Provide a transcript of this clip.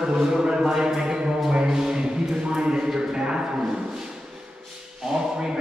The little red light, make it go away, and keep in mind that your bathroom, all three